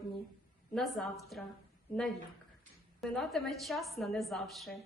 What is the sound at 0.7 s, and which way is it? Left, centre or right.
Speech, centre.